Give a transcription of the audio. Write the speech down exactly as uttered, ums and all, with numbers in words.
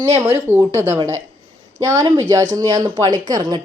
പിന്നെ ഒരു കൂട്ടതവിടെ. ഞാനും വിചാരിച്ചു ഞാൻ ഒന്ന് പണിക്കിറങ്ങട്ടെ.